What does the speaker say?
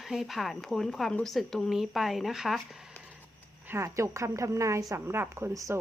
ให้ผ่านพ้นความรู้สึกตรงนี้ไปนะคะ หาจบคำทำนายสำหรับคนโส